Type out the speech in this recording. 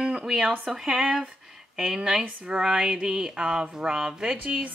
We also have a nice variety of raw veggies.